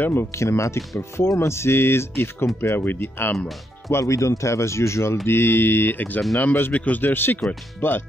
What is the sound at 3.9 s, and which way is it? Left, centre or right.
Speech, left.